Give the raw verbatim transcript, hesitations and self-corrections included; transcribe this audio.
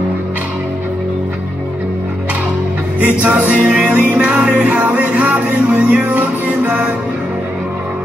It doesn't really matter how it happened when you're looking back.